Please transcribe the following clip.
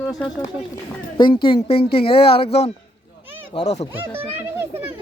পিঙ্কিং পিঙ্কিং, এ আরেকজন আরো আছে তো।